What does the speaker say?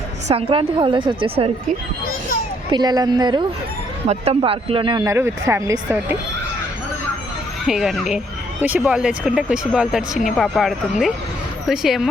Sankranti holidays వచ్చేసరికి పిల్లలందరూ మొత్తం పార్క్లోనే ఉన్నారు విత్ ఫ్యామిలీస్ తోటి. ఇగండి, ఖుషి బాల్ తెచ్చుకుంటే ఖుషి బాల్ తోటి చిన్ని పాప ఆడుతుంది. ఖుషి ఏమో.